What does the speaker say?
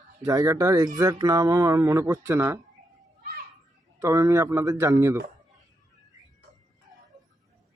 জায়গাটার এক্স্যাক্ট নাম আমার মনে পড়ছে না, তবে আমি আপনাদের জানিয়ে দেবো।